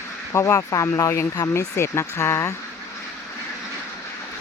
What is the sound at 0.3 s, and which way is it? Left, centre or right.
Speech, left.